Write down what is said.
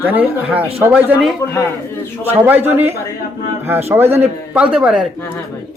জানি, হ্যাঁ, সবাই জানি, হ্যাঁ, সবাই জানি, হ্যাঁ, সবাই জানি পালতে পারে আর কি। হ্যাঁ হ্যাঁ ভাই।